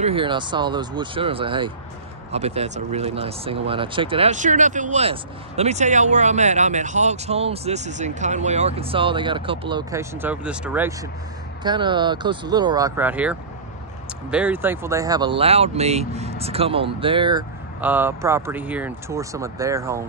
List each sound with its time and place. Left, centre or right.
0.0 s speech: centre